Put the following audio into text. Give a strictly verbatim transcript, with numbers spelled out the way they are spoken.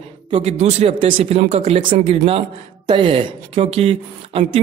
क्योंकि दूसरे हफ्ते से फिल्म का कलेक्शन गिरना तय है, क्योंकि अंतिम।